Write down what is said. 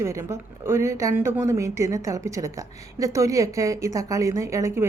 വരുമ്പോൾ ഒരു 2-3 മിനിറ്റ് ഇതിനെ തിളപ്പിച്ചെടുക്കുക. ഇതിന്റെ തൊലിയൊക്കെ ഈ തക്കാളിയിൽ നിന്ന് ഇളകി.